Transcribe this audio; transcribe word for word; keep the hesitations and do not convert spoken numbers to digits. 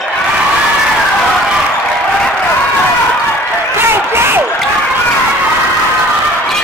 Go, go!